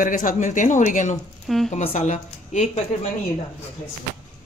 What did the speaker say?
के साथ मिलते हैं ना ओरिगेनो का मसाला, एक पैकेट मैंने ये डाल दिया था इसमें।